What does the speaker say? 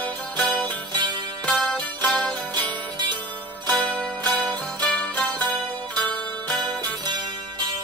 (no speech)